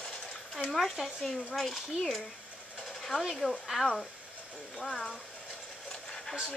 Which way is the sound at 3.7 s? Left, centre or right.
Centre.